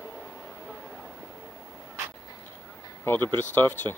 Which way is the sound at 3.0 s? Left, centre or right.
Left.